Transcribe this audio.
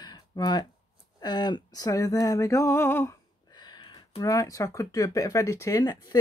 Right, so there we go. Right, so I could do a bit of editing.